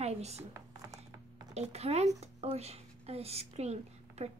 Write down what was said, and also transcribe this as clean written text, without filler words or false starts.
Privacy. A current or a screen.